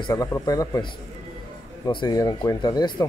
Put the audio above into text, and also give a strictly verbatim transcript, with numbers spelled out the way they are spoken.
Las propelas, pues no se dieron cuenta de esto.